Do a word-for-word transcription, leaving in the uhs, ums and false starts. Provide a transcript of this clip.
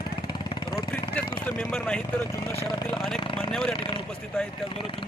रोटरीचेच नुसते मेंबर नाही, तर जुन्नर शहरातील अनेक मान्यवर या ठिकाणी उपस्थित आहेत. त्याचबरोबर जुन्नर.